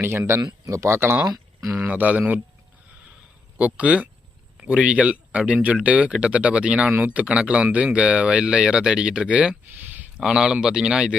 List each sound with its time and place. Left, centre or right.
0.0 s speech: right
1.9 s speech: right
3.6 s speech: centre
9.6 s a sound: right
10.2 s speech: centre